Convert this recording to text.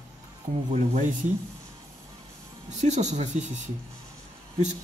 Comme vous le voyez ici, 666 ici, plus.